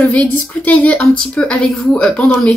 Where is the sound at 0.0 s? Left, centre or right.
Centre.